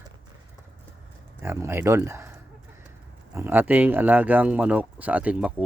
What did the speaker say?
Yan mga idol. Ang ating alagang manok sa ating bakuran.